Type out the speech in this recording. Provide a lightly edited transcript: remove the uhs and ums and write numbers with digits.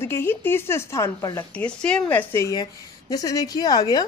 के ही तीसरे स्थान पर लगती है। सेम वैसे ही है। जैसे देखिए आ गया।